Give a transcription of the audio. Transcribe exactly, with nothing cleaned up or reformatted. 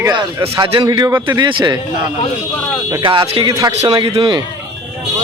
Surgeon video করতে দিয়েছে? কা- আজকে কি থাকছো নাকি তুমি?